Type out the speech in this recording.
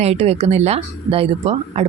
ആയിട്ട് വെക്കുന്നില്ല. ഇതാ ഇതിപ്പോൾ.